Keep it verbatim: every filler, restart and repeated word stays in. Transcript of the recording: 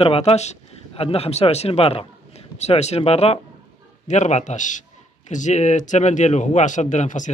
ربعطاش عندنا خمسة وعشرين بارة، خمسة وعشرين بارة ديال ربعطاش، كتجي الثمن ديالو هو عشرة دراهم فاصلة.